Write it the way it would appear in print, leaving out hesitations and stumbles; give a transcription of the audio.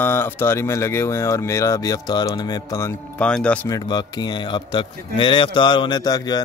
अफ्तारी में लगे हुए हैं और मेरा अभी अफ्तार होने में 5-10 मिनट बाकी हैं। अब तक मेरे अफ्तार होने तक जो है।